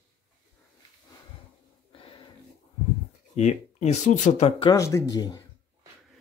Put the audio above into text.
И несутся так каждый день.